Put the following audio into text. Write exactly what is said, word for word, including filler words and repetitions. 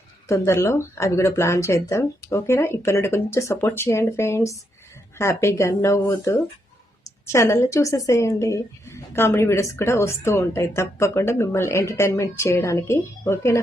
తొందరలో అవి కూడా ప్లాన్ చేద్దాం, ఓకేనా? ఇప్పటి నుండి కొంచెం సపోర్ట్ చేయండి ఫ్రెండ్స్. హ్యాపీగా నవ్వుతూ ఛానల్ని చూసేసేయండి. కామెడీ వీడియోస్ కూడా వస్తూ ఉంటాయి తప్పకుండా మిమ్మల్ని ఎంటర్టైన్మెంట్ చేయడానికి, ఓకేనా?